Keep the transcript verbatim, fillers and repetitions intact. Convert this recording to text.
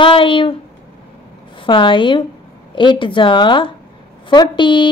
Five, five eight जा forty.